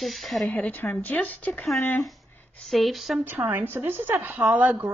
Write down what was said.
Just cut ahead of time just to kind of save some time. So this is that Challah.